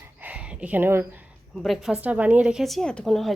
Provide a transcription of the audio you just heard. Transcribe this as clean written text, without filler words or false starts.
এখানে ওর ব্রেকফাস্টটা বানিয়ে রেখেছি, এতক্ষণে।